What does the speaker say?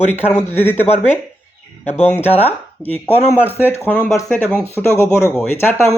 পরীক্ষার মধ্যে দিয়ে দিতে পারবে। এবং যারা এই ক নম্বর সেট, খ নম্বর সেট এবং ছোটো গো বড় গো এই চারটার।